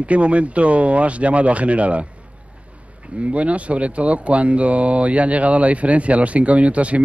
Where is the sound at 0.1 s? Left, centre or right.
Right.